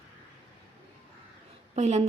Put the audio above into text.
पहिल्यांदा.